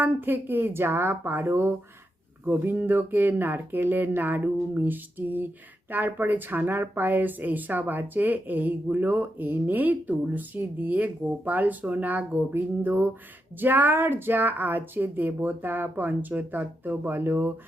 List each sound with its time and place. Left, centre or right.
0.0 s speech: right